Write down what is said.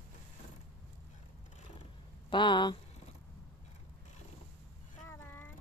Pa.